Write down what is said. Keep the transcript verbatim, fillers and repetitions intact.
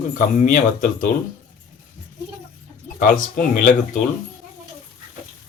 கம்மியாக வத்தல் தூள், கால் ஸ்பூன் மிளகுத்தூள்.